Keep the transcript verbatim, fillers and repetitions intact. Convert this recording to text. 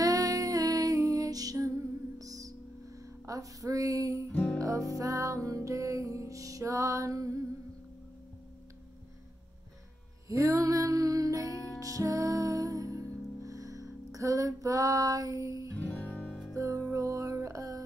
Nations are free of foundation. Human nature colored by the roar of.